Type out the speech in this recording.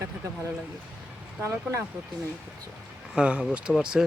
থাকা ভালো লাগে। তো আমার কোনো আপত্তি নেই এক্ষেত্রে। হ্যাঁ হ্যাঁ, বুঝতে পারছি।